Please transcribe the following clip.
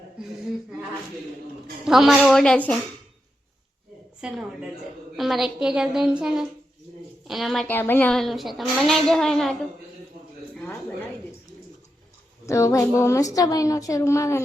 તો અમારો ઓર્ડર છે. શેનો ઓર્ડર છે? અમારે એક તેજલબેન છે ને, એના માટે આ બનાવવાનું છે. તમે બનાવી દો એના હાટુ? હા, બનાવી દઈશ. તો ભાઈ, બહુ મસ્ત બન્યો છે રૂમાલ.